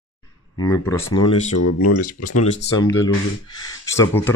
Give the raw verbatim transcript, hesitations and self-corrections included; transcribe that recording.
Мы проснулись, улыбнулись. Проснулись, на самом деле, уже часа полтора.